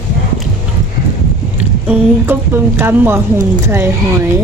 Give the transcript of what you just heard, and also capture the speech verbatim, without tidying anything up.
อืมก็เป็นตำบักหุ่งใส่หอย